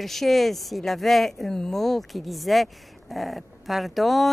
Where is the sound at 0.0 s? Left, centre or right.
Centre.